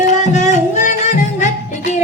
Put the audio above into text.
வாங்க உங்களை நானும் கட்டிக்கிறேன்.